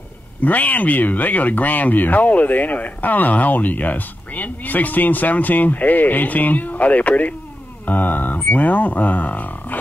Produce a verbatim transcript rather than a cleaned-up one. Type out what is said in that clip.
Grandview. They go to Grandview. How old are they anyway? I don't know. How old are you guys? Grandview? sixteen, seventeen, Hey. eighteen? Are they pretty? Uh, well, uh...